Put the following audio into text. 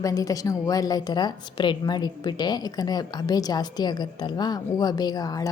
ಬಂದಿದ ತಕ್ಷಣ ಹೂವು ಎಲ್ಲ ಈ ಥರ ಸ್ಪ್ರೆಡ್ ಮಾಡಿ ಇಟ್ಬಿಟ್ಟೆ, ಯಾಕಂದರೆ ಹಬೆ ಜಾಸ್ತಿ ಆಗುತ್ತಲ್ವ, ಹೂವು ಬೇಗ.